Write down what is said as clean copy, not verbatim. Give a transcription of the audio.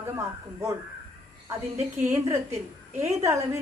ഭാഗമാക്കുമ്പോൾ അതിന്റെ കേന്ദ്രത്തിൽ ഏതളവിൽ